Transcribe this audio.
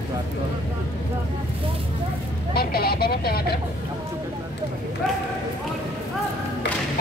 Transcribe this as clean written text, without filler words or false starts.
Mas, kalau apa, Mas, yang ada?